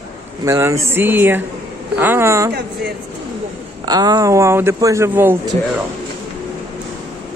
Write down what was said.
Melancia. Ah. Cabo Verde, tudo bom. Ah, uau, depois eu volto.